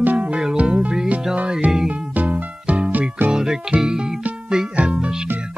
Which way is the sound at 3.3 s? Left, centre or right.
Centre.